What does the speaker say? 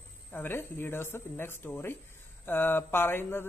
അവര് ലീഡേഴ്സ് പിന്നെ സ്റ്റോറി പറയുന്നത്.